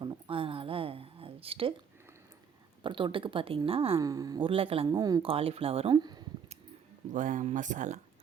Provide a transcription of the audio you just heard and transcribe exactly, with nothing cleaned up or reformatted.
அதனால் அதை வச்சுட்டு அப்புறம் தொட்டுக்கு பார்த்திங்கன்னா உருளைக்கிழங்கும் காலிஃப்ளவரும் வ மசாலா.